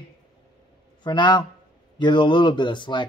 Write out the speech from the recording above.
For now, give it a little bit of slack.